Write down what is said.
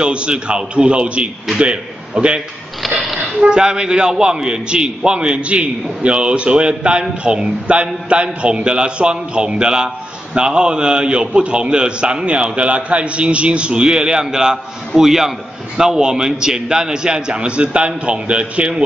就是考凸透镜，不对了，OK。下面一个叫望远镜，望远镜有所谓的单筒的啦，双筒的啦，然后呢有不同的赏鸟的啦，看星星、数月亮的啦，不一样的。那我们简单的现在讲的是单筒的天文。